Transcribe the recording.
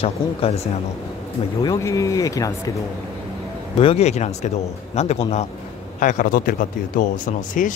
じゃあ今回ですね、今代々木駅なんですけど、なんでこんな早くから撮ってるかっていうと、その青